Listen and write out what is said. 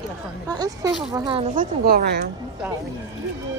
Oh, it's people behind us. Let them go around. Sorry.